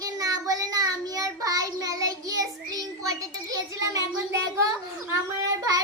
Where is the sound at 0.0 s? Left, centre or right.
Right.